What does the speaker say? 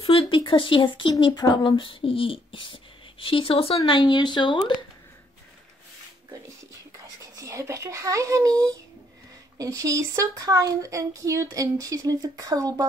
Food because she has kidney problems. Yes. She's also 9 years old. I'm gonna see if you guys can see her better. Hi, honey. And she's so kind and cute, and she's a little cuddle bug.